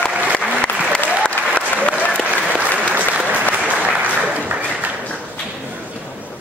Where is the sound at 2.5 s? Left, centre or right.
Right.